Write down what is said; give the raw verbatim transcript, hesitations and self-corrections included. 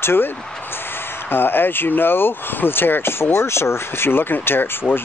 To it. Uh, as you know, with Terex fours, or if you're looking at Terex fours,